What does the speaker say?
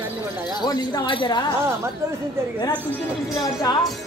ஓ, நீங்க தான் வாத்தியாரா? மற்ற விஷயம் தெரியும். ஏன்னா பிஞ்சிரு பிஞ்சிரு வச்சா.